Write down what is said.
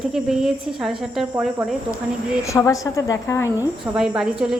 থেকে বেরিয়েছি 7:30টার পরে পরে, তো ওখানে গিয়ে সবার সাথে দেখা হয়নি, সবাই বাড়ি চলে।